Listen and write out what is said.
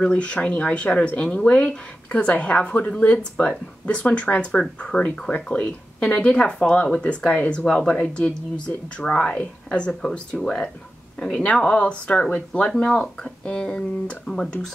Really shiny eyeshadows anyway because I have hooded lids, but this one transferred pretty quickly. And I did have fallout with this guy as well, but I did use it dry as opposed to wet. Okay, now I'll start with Bloodmilk and Medusa.